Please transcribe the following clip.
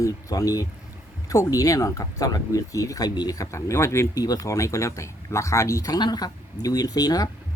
ตอนนี้ โชคดีแน่นอนครับสำหรับ UNC ที่ใครมีนะครับท่านไม่ว่าจะเป็นปีพศไหนก็แล้วแต่ ราคาดีทั้งนั้นนะครับ UNC นะครับ